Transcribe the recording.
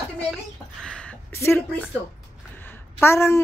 Ate Meli? Meli Pristo. Parang.